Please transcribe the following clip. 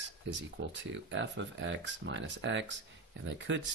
Is equal to f of x minus x, and I could